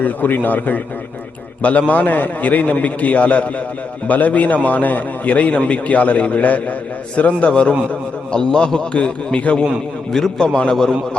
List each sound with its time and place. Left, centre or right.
0.0 s a man's voice: left
1.9 s a man's voice: left
10.1 s a man's voice: centre